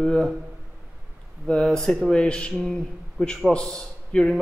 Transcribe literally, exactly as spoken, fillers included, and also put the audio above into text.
The situation which was during.